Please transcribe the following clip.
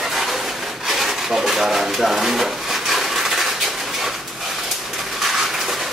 Bubble got undone, but.